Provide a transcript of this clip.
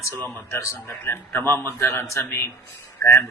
विधानसभा मतदारसंघातल्या तमाम मतदारांचा मी कायम.